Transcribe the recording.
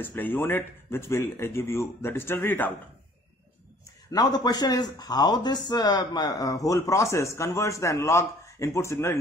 Display unit, which will give you the digital readout. Now the question is how this whole process converts the analog input signal.